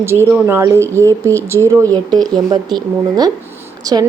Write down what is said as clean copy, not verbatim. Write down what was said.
04 AB 0883ங்க. Chennai.